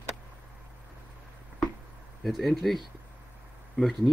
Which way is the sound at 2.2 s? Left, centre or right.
Centre.